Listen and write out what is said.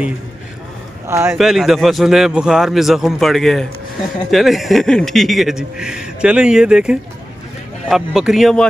पहली दफ़ा सुना है बुखार में ज़ख्म पड़ गया है। चले ठीक है जी, चलें ये देखें अब बकरियां।